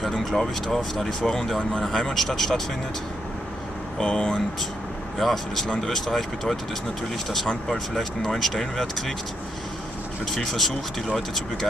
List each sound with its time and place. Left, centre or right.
0.0 s speech: centre
4.0 s speech: centre
5.2 s speech: centre
7.9 s speech: centre
10.2 s speech: centre